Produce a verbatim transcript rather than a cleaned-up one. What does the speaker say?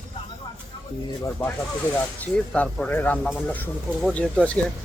এবার বাসা থেকে যাচ্ছি, তারপরে রান্না বান্না শুরু করবো। যেহেতু আজকে।